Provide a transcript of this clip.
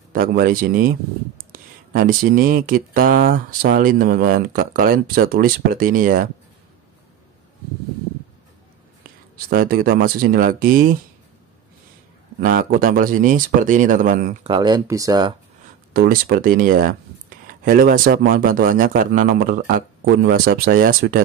Kita kembali sini. Nah, di sini kita salin teman-teman. Kalian bisa tulis seperti ini ya. Setelah itu kita masuk sini lagi. Nah, aku tampil sini seperti ini teman-teman. Kalian bisa tulis seperti ini ya. Hello WhatsApp, mohon bantuannya karena nomor akun WhatsApp saya sudah